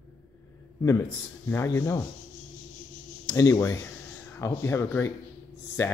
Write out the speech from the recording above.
Nimitz. Now you know. Anyway, I hope you have a great Saturday.